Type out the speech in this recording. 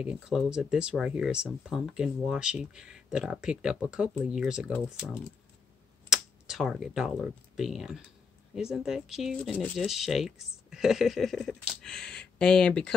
And close it. This right here is some pumpkin washi that I picked up a couple of years ago from Target Dollar Bin. Isn't that cute? And it just shakes. And because